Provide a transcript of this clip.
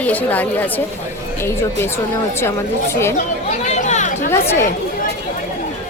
এসে দাঁড়িয়ে আছে। এই যে পেছনে হচ্ছে আমাদের ট্রেন, ঠিক আছে।